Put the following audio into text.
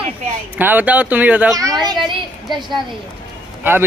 हाँ बताओ, तुम ही बताओ। हमारी गाड़ी जस्ट आ रही है। आप।